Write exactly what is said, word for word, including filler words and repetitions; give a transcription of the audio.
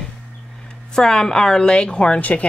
From our leghorn chicken.